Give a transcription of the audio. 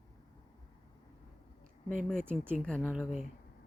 ไม่มืดจริง ๆ ค่ะนอร์เวย์